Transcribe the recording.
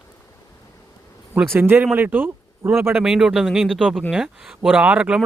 உங்களுக்கு Chencherimalai to Udumalaipettai main ரோட்டில் இருந்துங்க இந்த தோப்புக்குங்க ஒரு 6 கிலோமீட்டர்.